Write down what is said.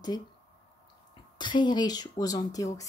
Très riche aux antioxydants.